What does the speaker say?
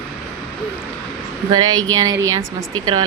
ઘરે આવી ગયા અને રિયાંશ મસ્તી કરવા.